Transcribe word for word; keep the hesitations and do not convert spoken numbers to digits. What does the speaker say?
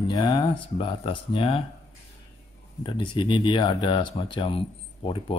Sebelah atasnya, dan di sini dia ada semacam pori-pori.